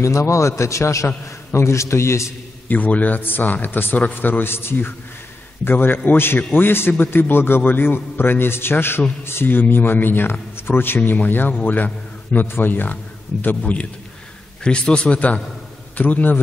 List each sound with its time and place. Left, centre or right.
0.0 s a man's voice: left
2.7 s a man's voice: left